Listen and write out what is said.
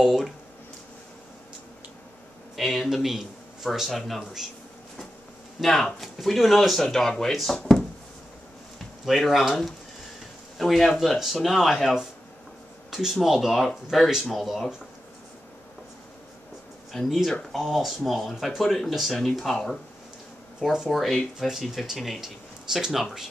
Mode and the mean for a set of numbers. Now, if we do another set of dog weights later on, and we have this. So now I have two small dogs, very small dogs, and these are all small. And if I put it in descending power, 4, 4, 8, 15, 15, 18. Six numbers.